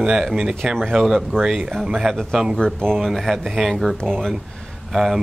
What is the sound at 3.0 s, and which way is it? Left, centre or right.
Speech, centre.